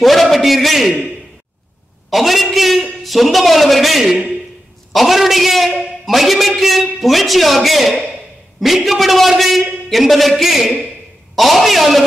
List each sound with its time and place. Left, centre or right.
0.0 s a man's voice: centre
2.0 s a man's voice: centre
8.1 s a sound: centre
8.7 s a man's voice: centre